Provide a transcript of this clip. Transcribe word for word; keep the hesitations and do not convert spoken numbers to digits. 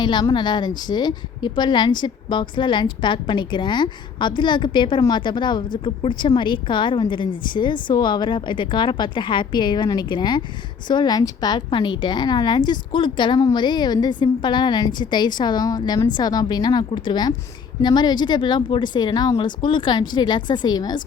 இல்லாமல் நல்லா இருந்துச்சு. இப்போ லன்ச் பாக்ஸில் லன்ச் பேக் பண்ணிக்கிறேன். அப்துல்லாவுக்கு பேப்பரை மாற்றும் போது அவருக்கு பிடிச்ச மாதிரியே கார் வந்துருந்துச்சு. ஸோ அவரை இந்த காரை பார்த்துட்டு ஹாப்பி ஆயிடுவான்னு நினைக்கிறேன். So lunch back பண்ணிட்டேன். நான் லஞ்சு ஸ்கூலுக்கு கிளம்பும் போதே வந்து சிம்பிளான லன்ச்சு, தயிர் சாதம், லெமன் சாதம் அப்படின்னா நான் கொடுத்துருவேன். இந்த மாதிரி வெஜிடபிள்லாம் போட்டு செய்கிறேன்னா அவங்கள ஸ்கூலுக்கு அனுப்பிச்சி ரிலாக்ஸாக செய்வேன்.